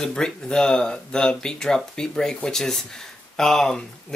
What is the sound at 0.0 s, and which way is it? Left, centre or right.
Speech, centre.